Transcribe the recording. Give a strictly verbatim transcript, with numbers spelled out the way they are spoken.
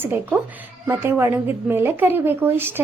ಬೇಕು ಮತ್ತು ಒಣಗಿದ ಮೇಲೆ ಕರಿಬೇಕು, ಇಷ್ಟೇ.